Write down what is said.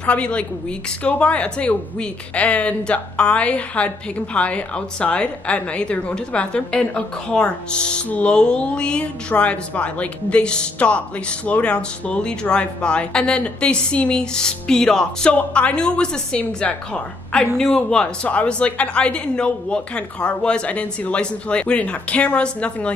Probably like weeks go by, I'd say a week, and I had Pig and Pie outside at night. They were going to the bathroom, and a car slowly drives by. Like, they stop, they slow down, slowly drive by, and then they see me speed off. So I knew it was the same exact car. I knew it was. So I was like, and I didn't know what kind of car it was. I didn't see the license plate. We didn't have cameras, nothing like